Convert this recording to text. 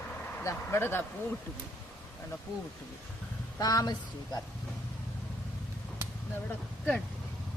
ഇതാ ഇവിടെ ഇതാ പൂ വിട്ടുപോയി, കണ്ടോ, പൂ വിട്ടുപോയി, താമസിച്ചു പറിക്കും. ഇവിടെ ഒക്കെ ഉണ്ട്.